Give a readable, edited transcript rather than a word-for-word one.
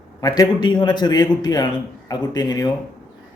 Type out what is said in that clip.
മറ്റേ കുട്ടി എന്ന് പറഞ്ഞാൽ ചെറിയ കുട്ടിയാണ്. ആ കുട്ടി എങ്ങനെയോ